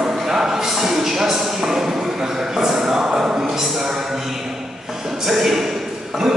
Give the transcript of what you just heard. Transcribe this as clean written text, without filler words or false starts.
Так и все участники могут находиться на одной стороне. Затем мы